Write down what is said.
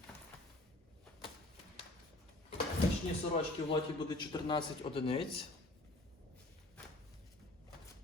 Нічні сорочки в лоті буде 14 одиниць.